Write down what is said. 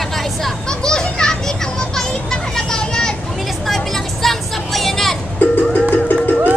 Pagkakaisa. Baguhin natin ang mapait na kalagayan. Kumilos tayo bilang isang sambayanan.